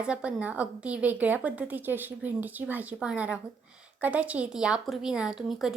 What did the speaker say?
आज आपण ना अगदी वेगळ्या पद्धतीची अशी भेंडीची भाजी पाहणार आहोत. कदाचित यापूर्वी ना तुम्ही कधी